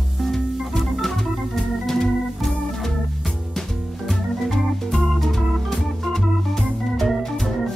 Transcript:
(no speech)